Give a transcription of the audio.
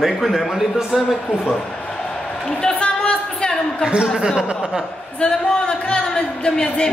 Някой няма ли да вземе куфар? Ми то само аз посягам към тази стълба, за да мога накрая да ми я вземе.